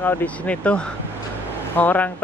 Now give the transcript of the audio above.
Kalau di sini tuh orang.